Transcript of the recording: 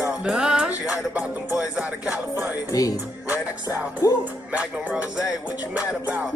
Duh. She heard about them boys out of California. Me. Red X out. Woo. Magnum Rose, what you mad about?